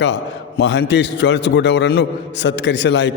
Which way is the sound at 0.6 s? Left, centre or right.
Left.